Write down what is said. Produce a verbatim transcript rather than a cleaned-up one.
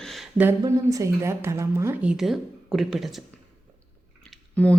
தர்ப்பணம் செய்த தலமாக இது குறிப்பிடுது. மூணு.